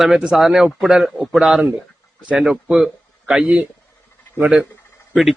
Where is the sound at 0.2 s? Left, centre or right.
Centre.